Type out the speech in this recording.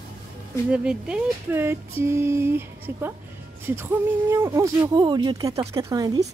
Vous avez des petits... C'est quoi? C'est trop mignon, 11 € au lieu de 14,90.